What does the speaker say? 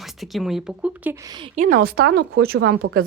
Ось такі мої покупки. І наостанок хочу вам показати.